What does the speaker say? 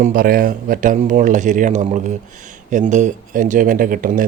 പറയാൻ പറ്റാൻ പോലുള്ള ശരിയാണ്. നമ്മൾക്ക് എന്ത് എൻജോയ്മെൻറ്റാണ് കിട്ടുന്നത്.